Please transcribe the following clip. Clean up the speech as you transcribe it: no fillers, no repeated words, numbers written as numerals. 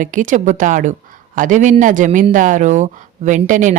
చెబుతాడు. అది విన్న జమీందారు వెంటనే.